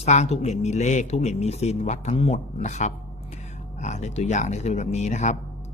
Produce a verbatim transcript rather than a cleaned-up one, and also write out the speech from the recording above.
สร้างทุกเหรียญมีเลข ทุกเหรียญมีซีลวัดทั้งหมดนะครับ อ่าในตัวอย่างเนี่ยจะเป็นแบบนี้นะครับ